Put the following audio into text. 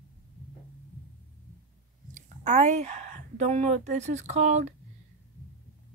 I don't know what this is called.